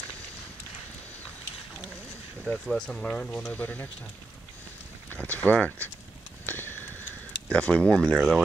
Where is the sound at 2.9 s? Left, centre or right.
Left.